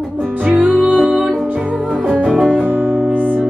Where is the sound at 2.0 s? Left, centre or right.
Right.